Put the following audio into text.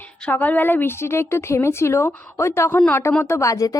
সকালবেলা বৃষ্টিটা একটু থেমেছিল, ওই তখন 9টা মতো বাজে।